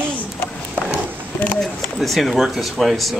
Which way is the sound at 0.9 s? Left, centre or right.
Left.